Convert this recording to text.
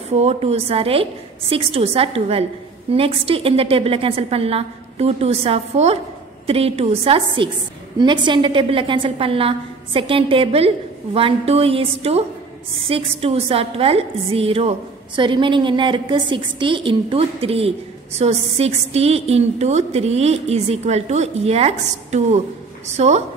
4 2s are 8, 6 2s are 12. Next எந்த டேபிளில் cancel பண்ணலாம்? 2 2s are 4, 3 2s are 6. Next எந்த டேபிளில் cancel பண்ணலாம்? Second table, 1 2 is 2, 6 2s are 12, 0. So remaining என்ன இருக்கு? 60 into 3. So 60 into 3 is equal to x2. So